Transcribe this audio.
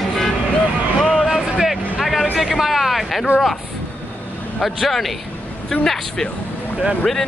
Oh, that was a dick. I got a dick in my eye. And we're off. A journey through Nashville. Ridden